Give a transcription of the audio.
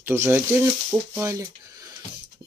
Тоже отдельно покупали.